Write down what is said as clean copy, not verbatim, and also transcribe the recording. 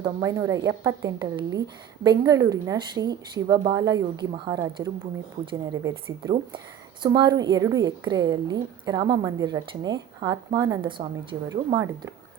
1978ರಲ್ಲಿ ಬೆಂಗಳೂರಿನ ಶ್ರೀ ಶಿವಬಾಲಯೋಗಿ ಮಹಾರಾಜರು ಭೂಮಿ ಪೂಜೆ ನೆರವೇರಿಸಿದರು. ಸುಮಾರು 2 ಎಕರೆಯಲ್ಲಿ ರಾಮ ಮಂದಿರ ರಚನೆ ಆತ್ಮಾನಂದ ಸ್ವಾಮೀಜಿಯವರು ಮಾಡಿದರು.